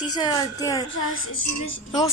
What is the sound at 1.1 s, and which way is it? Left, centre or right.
Speech, left.